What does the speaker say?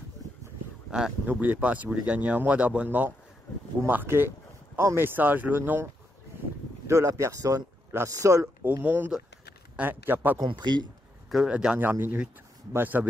Hein, n'oubliez pas, si vous voulez gagner un mois d'abonnement, vous marquez en message le nom de la personne, la seule au monde, hein, qui n'a pas compris que la dernière minute, bah, ça veut